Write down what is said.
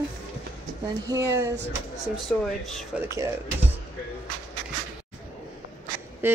Then here's some storage for the kiddos.